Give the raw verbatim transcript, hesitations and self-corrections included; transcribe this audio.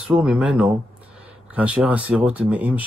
אסור ממנו כאשר הסירו טמאים.